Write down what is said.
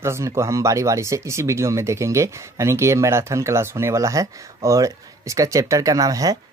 प्रश्न को हम बारी बारी से इसी वीडियो में देखेंगे, यानी कि ये मैराथन क्लास होने वाला है और इसका चैप्टर का नाम है।